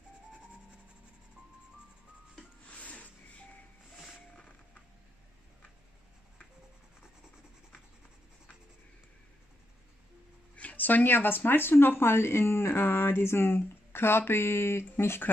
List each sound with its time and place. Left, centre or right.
2.8 s telephone dialing: left
10.5 s speech: left